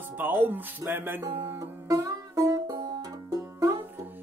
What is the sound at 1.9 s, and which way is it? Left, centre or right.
Music, right.